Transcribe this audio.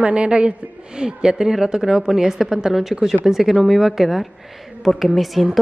Manera, ya tenía rato que no me ponía este pantalón, chicos. Yo pensé que no me iba a quedar porque me siento